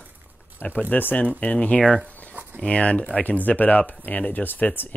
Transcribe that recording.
I put this in here, and I can zip it up, and it just fits